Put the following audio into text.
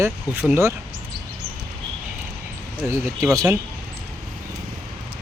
খুব সুন্দর, এই যে দেখতে পাচ্ছেন।